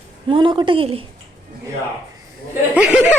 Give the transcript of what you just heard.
मोना कुठे गेली?